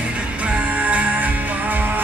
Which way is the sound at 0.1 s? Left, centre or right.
Right.